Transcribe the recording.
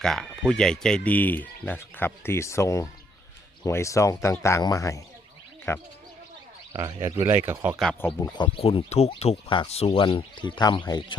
กะผู้ใหญ่ใจดีนะครับที่ส่ง หวยซองต่างๆมาให้ ครับ แอดวิไลก็ขอกราบขอบบุญขอบคุณทุกๆภาคส่วนที่ทำให้